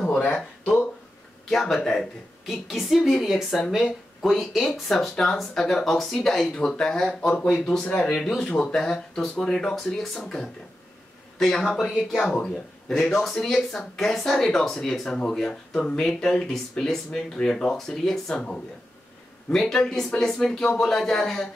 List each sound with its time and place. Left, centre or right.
1.5 s speech: centre
8.4 s speech: centre
12.4 s a man's voice: centre
12.9 s speech: centre